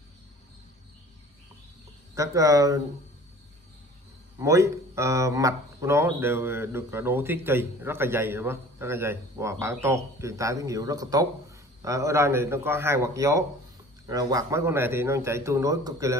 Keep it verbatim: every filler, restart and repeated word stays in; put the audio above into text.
Các uh, mối uh, mạch của nó đều được đổ thiết chì rất là dày đúng không? Rất là dày và bản to, truyền tải tín hiệu rất là tốt. À, ở đây này nó có hai quạt gió. À, quạt mấy con này thì nó chạy tương đối cực kỳ là.